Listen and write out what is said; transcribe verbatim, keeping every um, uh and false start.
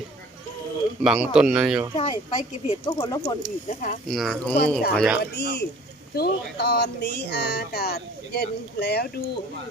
บังต้นนะอยู่ ใช่ ไปเก็บเห็ดก็คนละคนอีกนะคะ นะโอ้ขยะ สวัสดีทุกตอนนี้อากาศเย็นแล้วดู